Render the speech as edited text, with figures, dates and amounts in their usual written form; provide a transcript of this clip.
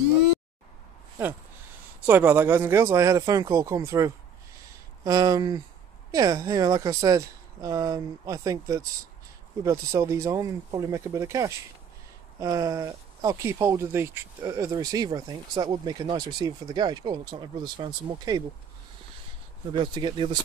Yeah. Sorry about that, guys and girls. I had a phone call come through. Yeah, anyway, like I said, I think that we'll be able to sell these on and probably make a bit of cash. I'll keep hold of the receiver, I think, because that would make a nice receiver for the garage. Oh, looks like my brother's found some more cable. I'll be able to get the other